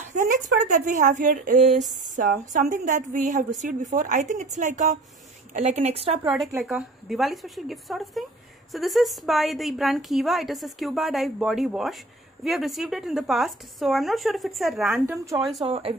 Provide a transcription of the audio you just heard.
The next product that we have here is something that we have received before. I think it's like an extra product, like a Diwali special gift sort of thing. So this is by the brand Kiva. It is a Scuba Dive Body Wash. We have received it in the past, so I'm not sure if it's a random choice or